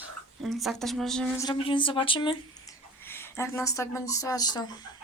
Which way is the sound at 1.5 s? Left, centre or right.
Centre.